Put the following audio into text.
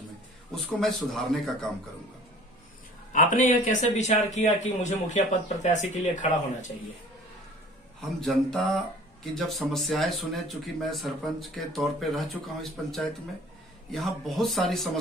में, उसको मैं सुधारने का काम करूंगा। आपने यह कैसे विचार किया कि मुझे मुखिया पद प्रत्याशी के लिए खड़ा होना चाहिए? हम जनता की जब समस्याएं सुने, चूंकि मैं सरपंच के तौर पे रह चुका हूं इस पंचायत में, यहाँ बहुत सारी समस्या।